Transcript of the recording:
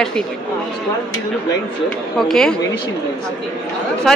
Feet. Square feet வந்து blinds. Okay. Venetian blinds. Sorry.